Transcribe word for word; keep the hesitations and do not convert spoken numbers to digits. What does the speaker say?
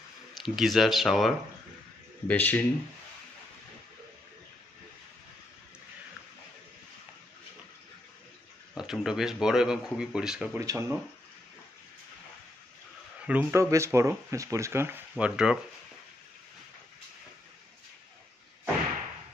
Geyser, shower, basin. বাথরুমটা বেশ বড় এবং খুবই পরিষ্কার পরিচ্ছন্ন। রুমটাও বেশ বড়, বেশ পরিষ্কার। ওয়ার্ড্রপ।